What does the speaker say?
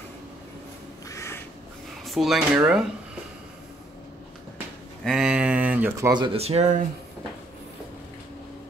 Full length mirror. And your closet is here.